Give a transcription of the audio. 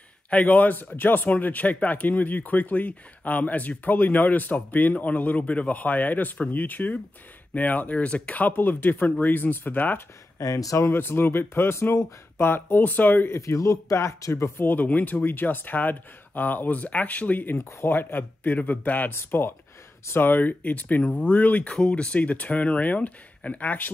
Hey guys, I just wanted to check back in with you quickly. As you've probably noticed, I've been on a little bit of a hiatus from YouTube. Now, there is a couple of different reasons for that, and some of it's a little bit personal, but also if you look back to before the winter we just had, I was actually in quite a bit of a bad spot. So it's been really cool to see the turnaround and actually